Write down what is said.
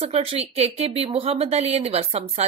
Secretary KKB Muhammad Ali എന്നിവർ സംസാരിച്ചു.